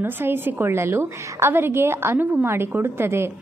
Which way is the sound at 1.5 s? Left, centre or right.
Right.